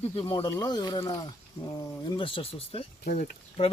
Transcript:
PP మోడల్లో ఎవరైనా investors వస్తే ప్రైవేట్.